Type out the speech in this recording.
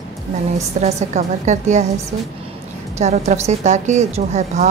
मैंने इस तरह से कवर कर दिया है इसे चारों तरफ से, ताकि जो है भाप।